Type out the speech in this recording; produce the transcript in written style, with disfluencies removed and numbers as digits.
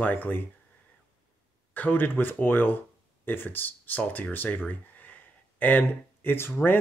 Likely coated with oil if it's salty or savory, and it's